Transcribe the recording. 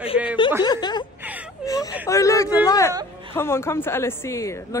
Okay. Oh look, the light. Come on, come to LSE. Look.